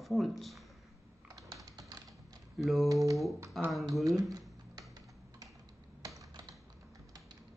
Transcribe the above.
Faults. Low angle.